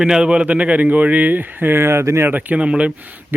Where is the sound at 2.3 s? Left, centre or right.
Right.